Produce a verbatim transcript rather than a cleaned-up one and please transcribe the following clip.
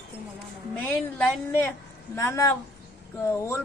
Main લાઇનને નાના hall.